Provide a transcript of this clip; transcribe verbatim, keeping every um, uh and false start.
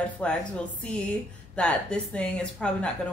Red flags will see that this thing is probably not gonna